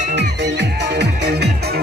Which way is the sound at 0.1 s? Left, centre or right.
Right.